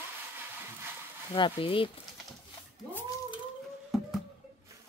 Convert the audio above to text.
Rapidito.